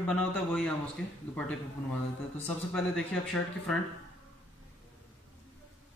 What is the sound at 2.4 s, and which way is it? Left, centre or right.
Speech, centre.